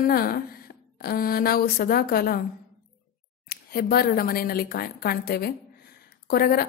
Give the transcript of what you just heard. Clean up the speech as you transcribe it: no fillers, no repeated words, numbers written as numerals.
ನಾವು ಸದಾಕಾಲ ಹೆಬ್ಬಾರರ ಮನೆಯಲ್ಲಿ ಕಾಣ್ತೇವೆ. ಕೊರಗರ.